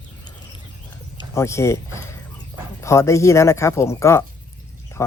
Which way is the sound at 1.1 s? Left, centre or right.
Centre.